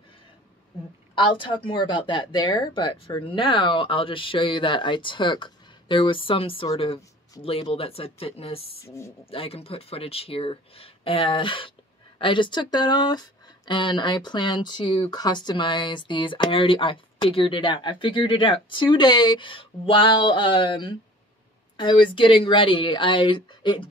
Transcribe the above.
I'll talk more about that there, but for now, I'll just show you that there was some sort of label that said fitness. I can put footage here. And I just took that off, and I plan to customize these. I figured it out. I figured it out today while I was getting ready. It